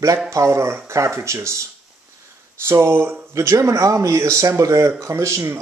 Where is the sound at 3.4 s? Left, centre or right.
Right.